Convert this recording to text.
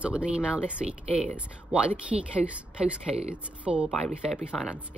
Up with an email this week is, what are the key postcodes for Buy Refurb Refinance?